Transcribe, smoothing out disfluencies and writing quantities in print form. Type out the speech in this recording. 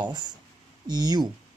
Of u.